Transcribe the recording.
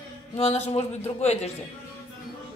Ну, она же может быть в другой одежде.